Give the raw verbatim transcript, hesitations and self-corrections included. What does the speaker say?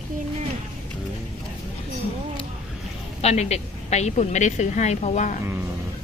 กินอ่ะ โอ้ ตอนเด็กๆ ไปญี่ปุ่นไม่ได้ซื้อให้เพราะว่า อืม